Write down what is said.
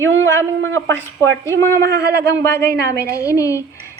Yung aming mga passport, yung mga mahahalagang bagay namin ay.